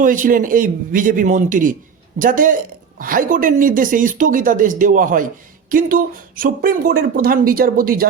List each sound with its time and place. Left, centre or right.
0.0 s speech: right